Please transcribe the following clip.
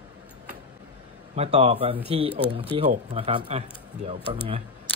มาต่อกันที่องค์ที่6นะครับอ่ะเดี๋ยวแป๊บนึงนะ